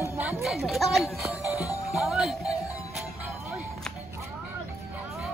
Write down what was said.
Bóng nó bị ơi.